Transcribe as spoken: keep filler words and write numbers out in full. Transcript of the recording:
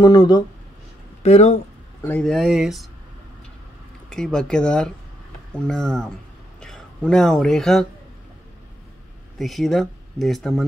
Nudo, pero la idea es que va a quedar una, una oreja tejida de esta manera.